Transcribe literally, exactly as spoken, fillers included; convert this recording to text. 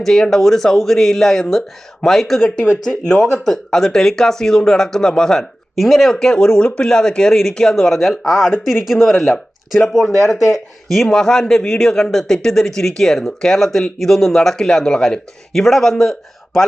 ചെയ്യേണ്ട ഒരു സൗകര്യമില്ല എന്ന് മൈക്ക് കെട്ടിവെച്ച് ലോകത്ത് അത് ടെലികാസ്റ്റ് ചെയ്തുകൊണ്ട് നടക്കുന്ന മഹാൻ ഇങ്ങനെയൊക്കെ ഒരു ഉളുപ്പില്ലാതെ കയറി ഇരിക്കുക എന്ന് പറഞ്ഞാൽ ആ അടുത്തിരിക്കുന്നവരെല്ലാം ചിലപ്പോൾ നേരത്തെ ഈ മഹാന്റെ വീഡിയോ കണ്ട് തെറ്റിദ്ധരിച്ചിരിക്കുകയായിരുന്നു, കേരളത്തിൽ ഇതൊന്നും നടക്കില്ല എന്നുള്ള കാര്യം. ഇവിടെ വന്ന് പല